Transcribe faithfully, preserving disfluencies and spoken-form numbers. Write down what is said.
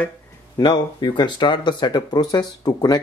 Now you can start the setup process to connect.